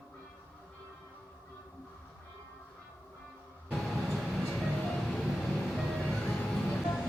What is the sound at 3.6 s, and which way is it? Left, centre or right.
Train, centre.